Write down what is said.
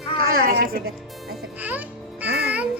हाय, असं कर, असं कर.